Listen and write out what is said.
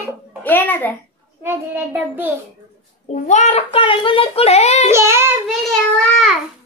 ಏನದ? ನೋಡಿಲ್ಲ ಡಬ್ಬಿ. ಅವ್ವ, ರೊಕ್ಕ ನಂಗೊಂದ್ ಕೊಡೆ. ಏ ಬಿಡಿ ಅವ್ವ.